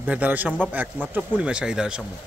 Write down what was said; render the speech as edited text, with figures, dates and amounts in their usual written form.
দ্বারা সম্ভব, একমাত্র পূর্ণিমা শাড়ি দ্বারা সম্ভব।